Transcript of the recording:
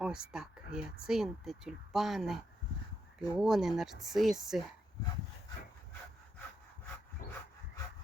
Ось так. Гіацинти, тюльпани, піони, нарциси.